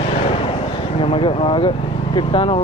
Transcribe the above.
നമുക്ക് ആകെ കിട്ടാനുള്ള.